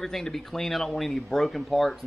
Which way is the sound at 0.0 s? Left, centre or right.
Centre.